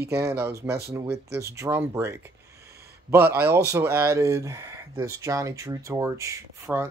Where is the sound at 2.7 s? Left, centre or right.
Right.